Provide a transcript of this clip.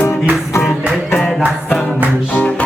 İskelede rastlamış.